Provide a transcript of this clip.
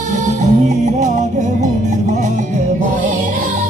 உயிராக உணர்வாக வா.